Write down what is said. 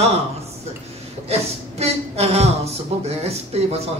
Espérance. Bon, ben, SP va s'en